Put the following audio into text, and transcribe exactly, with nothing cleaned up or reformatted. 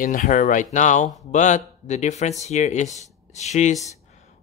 In her right now, but the difference here is she's